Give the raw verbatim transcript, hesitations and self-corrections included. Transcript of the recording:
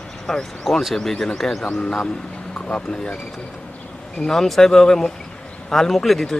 આવે છે. કોણ છે બે જણા? કયા ગામનું નામ આપને યાદ હતું? નામ સાહેબ હવે મોક- હાલ મોકલી દીધું.